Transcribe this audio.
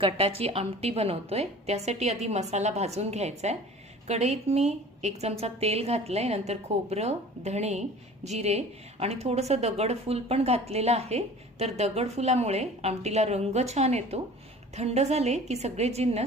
कटाची आमटी बनवतोय, त्यासाठी आधी मसाला भाजून घ्यायचा आहे. कढईत मी एक चमचा तेल घातलंय, नंतर खोबरं, धणे, जिरे आणि थोडंसं दगडफूल पण घातलेलं आहे. तर दगडफुलामुळे आमटीला रंग छान येतो. थंड झाले की सगळे जिन्नस.